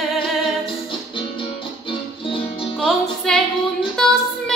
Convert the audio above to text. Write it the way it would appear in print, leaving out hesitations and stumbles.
Con segundos.